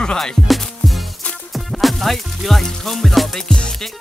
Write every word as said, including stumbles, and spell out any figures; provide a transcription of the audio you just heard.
Right. At night, we like to come with our big stick.